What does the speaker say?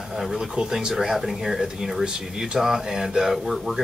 Really cool things that are happening here at the University of Utah, and we're going